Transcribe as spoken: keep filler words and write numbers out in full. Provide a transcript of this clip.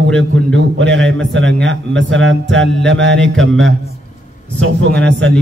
Wure kundu o de xay masalanga masalanta lamane kamma soxfo ngana salli.